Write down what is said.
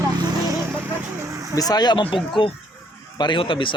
Bisaya man pug ko. Pareho ta Bisaya.